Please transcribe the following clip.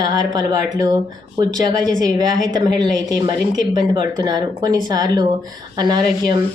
ఆహారపు అలవాట్లు, ఉద్యోగాలు చేసే వివాహిత మహిళలు అయితే మరింత ఇబ్బంది పడుతున్నారు. కొన్నిసార్లు అనారోగ్యం.